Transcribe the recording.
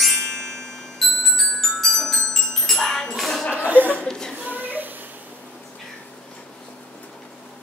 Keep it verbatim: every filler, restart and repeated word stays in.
Sorry.